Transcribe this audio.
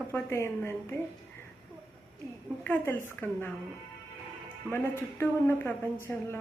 కాకపోతే ఏంటంటే ఇంకా తెలుసుకుందాము మన చుట్టూ ఉన్న ప్రపంచంలో.